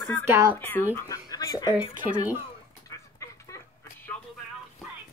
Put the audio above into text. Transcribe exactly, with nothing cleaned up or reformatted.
This is Galaxy. This is Earth Kitty.